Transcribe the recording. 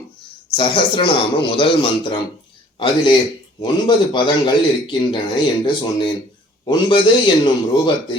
சஹஸ்ரநாம முதல் மந்திரம். அதிலே 9 பதங்கள் இருக்கின்றன என்று சொன்னேன். 9 என்னும் ரூபத்தில்.